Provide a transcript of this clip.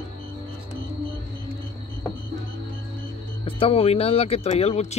Esta bobina es la que traía el bochito.